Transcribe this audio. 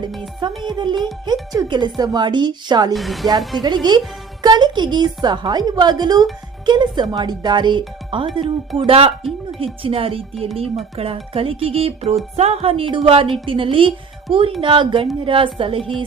ಕಡಿಮೆ ಸಮಯದಲ್ಲಿ ಹೆಚ್ಚು ಕೆಲಸ ಮಾಡಿ ಶಾಲೆ ವಿದ್ಯಾರ್ಥಿಗಳಿಗೆ ಕಲಿಕೆಗೆ ಸಹಾಯವಾಗಲು ಕೆಲಸ ಮಾಡಿದ್ದಾರೆ. ಆದರೂ ಕೂಡ ಇನ್ನೂ ಹೆಚ್ಚಿನ ರೀತಿಯಲ್ಲಿ ಮಕ್ಕಳ ಕಲಿಕೆಗೆ ಪ್ರೋತ್ಸಾಹ ನೀಡುವ ನಿಟ್ಟಿನಲ್ಲಿ ಊರಿನ ಗಣ್ಯರ ಸಲಹೆ.